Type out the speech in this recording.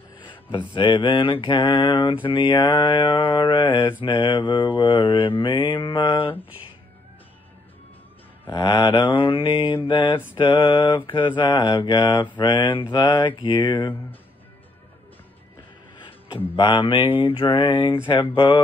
But saving accounts and the IRS never worried me much. I don't need that stuff, 'cause I've got friends like you to buy me drinks, have